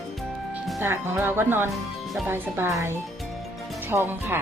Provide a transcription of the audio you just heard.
ตาของเราก็นอนสบายๆ ชงค่ะ